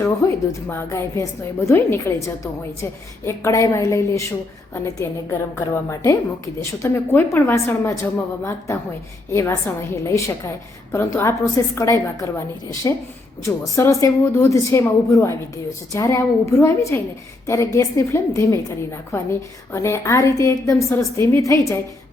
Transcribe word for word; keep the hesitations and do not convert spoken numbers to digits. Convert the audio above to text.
હોય દૂધમાં ગાય ભેંસનો, એ બધોય નીકળી જતો હોય છે. એક કડાઈમાં લઈ લઈશું અને તેને ગરમ કરવા માટે મૂકી દઈશું. તમે કોઈ પણ વાસણમાં જમાવવા માગતા હોય એ વાસણ અહીં લઈ શકાય, પરંતુ આ પ્રોસેસ કડાઈમાં કરવાની રહેશે. જુઓ, સરસ એવું દૂધ છે એમાં ઉભરો આવી ગયો છે. જ્યારે આવો ઉભરો આવી જાય ને ત્યારે ગેસની ફ્લેમ ધીમી કરી નાખવાની અને આ રીતે એકદમ સરસ ધીમી થઈ જાય.